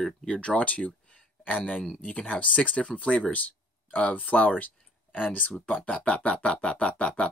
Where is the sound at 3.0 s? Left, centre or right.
Left.